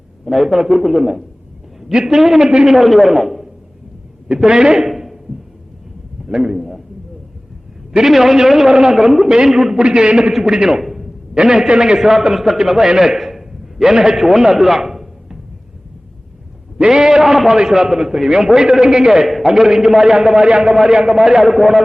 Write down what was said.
நான் எத்தனை திருப்பம் சொன்னேன்? இத்தனையும் நீங்க திரும்பி நுழைஞ்சு வரணும். இத்தனையிலே இல்லைங்களா? திரும்பி நுழைஞ்சு நுழைஞ்சு வரணும். அங்க வந்து மெயின் ரூட் பிடிக்கணும், NH பிடிக்கணும். NH என்னங்க? சிராத்த முஸ்தகிம் தான் NH. NH 1 அதுதான் நேரான பாதை சிராத்த முஸ்தகிம். இவன் போயிட்டு எங்கெங்க? அங்க இருந்து இங்க மாறி, அங்க மாறி, அங்க மாறி, அங்க மாறி, அது கோணல்.